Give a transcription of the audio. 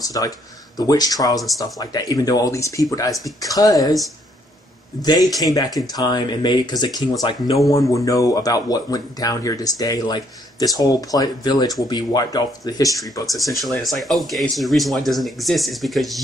So like the witch trials and stuff like that, even though all these people died, because they came back in time and made it because the king was like, no one will know about what went down here this day. Like, this whole village will be wiped off the history books, essentially. And it's like, okay, so the reason why it doesn't exist is because